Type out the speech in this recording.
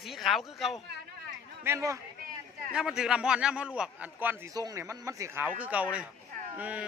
สีขาวคือเก่า แม่นบ่ ยามมันถึงน้ำร้อนยามเขาลวกอันก้อนสีทรงเนี่ยมันสีขาวคือเก่าเลย